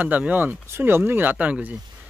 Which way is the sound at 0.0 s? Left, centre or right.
Right.